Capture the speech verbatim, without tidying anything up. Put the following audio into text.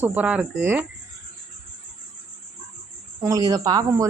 சூப்பராக இருக்குது. உங்களுக்கு இதை பார்க்கும்போது.